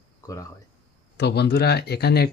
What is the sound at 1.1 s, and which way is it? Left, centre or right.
Speech, left.